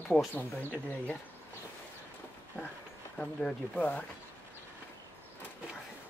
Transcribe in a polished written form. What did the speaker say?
Postman been today yet. I haven't heard you bark.